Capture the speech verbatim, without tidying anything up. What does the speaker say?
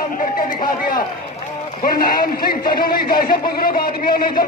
करके दिखा दिया। गुरनाम सिंह चढूनी जैसे बुजुर्ग आदमियों ने जब।